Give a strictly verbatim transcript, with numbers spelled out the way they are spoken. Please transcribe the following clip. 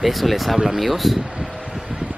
De eso les hablo, amigos.